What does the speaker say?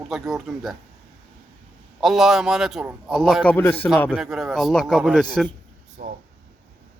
Burada gördüm de. Allah'a emanet olun. Allah kabul etsin abi. hepinizin kalbine göre versin. Allah kabul etsin. razı olsun. Sağ ol.